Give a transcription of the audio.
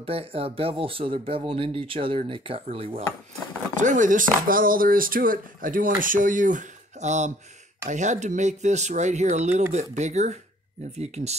bevel, so they're beveling into each other and they cut really well. So anyway, this is about all there is to it. I do want to show you, I had to make this right here a little bit bigger. If you can